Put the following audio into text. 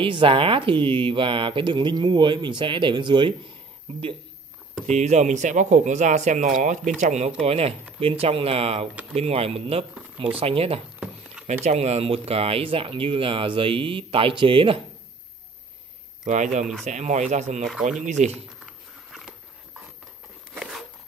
Giá thì và cái đường link mua ấy mình sẽ để bên dưới. Thì bây giờ mình sẽ bóc hộp nó ra xem nó bên trong nó có cái này, bên trong là bên ngoài một lớp màu xanh hết này, bên trong là một cái dạng như là giấy tái chế này. Và bây giờ mình sẽ moi ra xem nó có những cái gì.